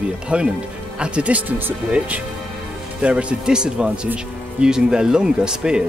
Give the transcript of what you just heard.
The opponent at a distance at which they're at a disadvantage using their longer spears.